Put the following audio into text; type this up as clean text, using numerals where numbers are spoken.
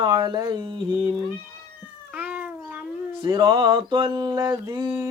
আলাইহিম। সিরাতাল্লাযীনা।